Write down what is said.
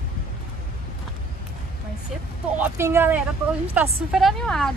Vai ser top, hein, galera? A gente tá super animado.